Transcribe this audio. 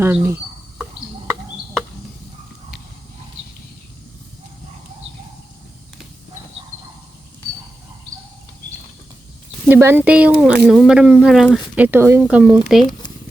Dami. Di ba ante yung ano, maramara, ito yung kamote?